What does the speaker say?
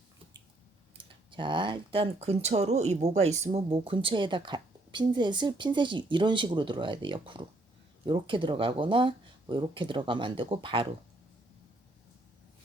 자, 일단 근처로 이 모가 있으면 모 근처에다 핀셋이 이런 식으로 들어와야 돼. 옆으로. 요렇게 들어가거나 뭐 요렇게 들어가면 안 되고 바로.